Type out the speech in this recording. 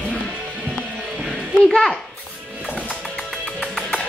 What you got?